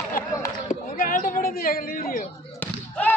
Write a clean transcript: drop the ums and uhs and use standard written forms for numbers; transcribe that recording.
उनका आल्टो पड़े दी अगली वीडियो।